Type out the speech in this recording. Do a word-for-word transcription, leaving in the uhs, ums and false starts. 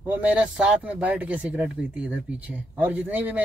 वो मेरे साथ में बैठ के सिगरेट पीती है इधर पीछे। और जितनी भी।